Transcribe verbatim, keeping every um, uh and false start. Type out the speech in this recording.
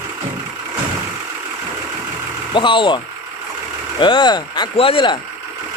บ่เข้าบ่ เออหักขวาดิล่ะ